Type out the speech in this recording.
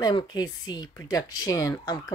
MKC Production. I'm